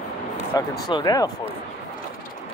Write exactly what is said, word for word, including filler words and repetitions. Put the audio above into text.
I can slow down for you.